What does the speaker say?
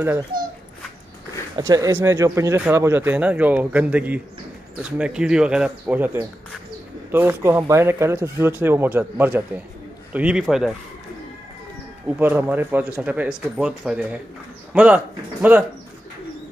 अच्छा, इसमें जो पिंजरे ख़राब हो जाते हैं ना, जो गंदगी इसमें कीड़े वगैरह हो जाते हैं, तो उसको हम बाहर निकाले तो सूरज से वो मर जाते हैं, तो ये भी फ़ायदा है। ऊपर हमारे पास जो सेटअप है इसके बहुत फ़ायदे हैं। मज़ा मज़ा।